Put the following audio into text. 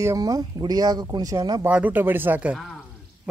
ಅಮ್ಮ ಗುಡಿಯಾಗ ಕುಣ್ಸ್ಯಾನ ಬಾಡೂಟ ಬಡಿಸಾಕ.